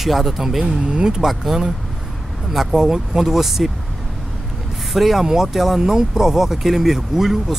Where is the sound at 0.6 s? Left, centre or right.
Right.